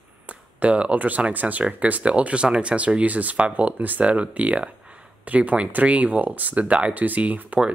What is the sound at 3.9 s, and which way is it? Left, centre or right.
Speech, right.